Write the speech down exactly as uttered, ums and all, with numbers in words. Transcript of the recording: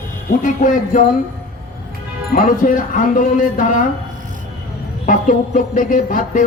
গুটি কয়েকজন মানুষের আন্দোলনের দ্বারা পাঠ্যপুস্তক থেকে বাদ দেওয়া।